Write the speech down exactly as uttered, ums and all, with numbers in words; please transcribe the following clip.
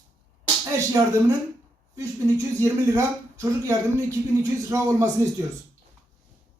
Eş yardımının üç bin iki yüz yirmi lira, çocuk yardımının iki bin iki yüz lira olmasını istiyoruz.